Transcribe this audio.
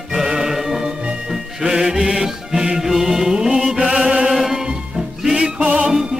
Schön ist die Jugend, sie kommt.